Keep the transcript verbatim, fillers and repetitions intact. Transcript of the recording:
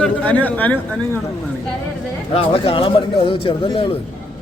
അനു അനു അനു ഇങ്ങോട്ട് നിന്നാണ്. എടാ, അവളെ കാണാൻ പറ്റണ്ട, അത് ചെറുതല്ലേ അവള്.